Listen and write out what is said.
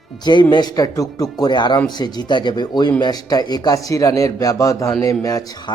যেই ম্যাচটা টুকটুক করে আরামসে জিতা যাবে, ওই ম্যাচটা 81 রানের ব্যবধানে ম্যাচ।